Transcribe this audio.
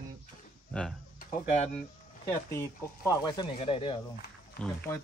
เขาการแค่ตีคอกไว้สักหน่อยก็ได้เด้อลุง ปล่อย